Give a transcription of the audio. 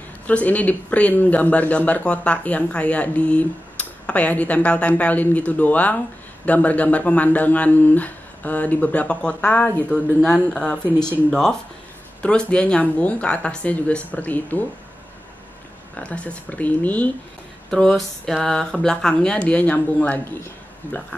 Terus ini di print gambar-gambar kota yang kayak di apa ya, ditempel-tempelin gitu doang, gambar-gambar pemandangan di beberapa kota gitu dengan finishing doff. Terus dia nyambung ke atasnya juga seperti itu, ke atasnya seperti ini. Terus ke belakangnya dia nyambung lagi belakang.